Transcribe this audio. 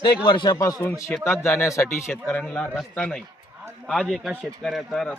कित्येक वर्षापासून शेतात जाण्यासाठी शेतकऱ्यांना रस्ता नाही. आज एका शेतकऱ्याचा रस्ता.